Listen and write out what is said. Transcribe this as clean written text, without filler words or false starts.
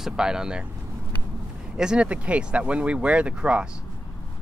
Crucified on there. Isn't it the case that when we wear the cross,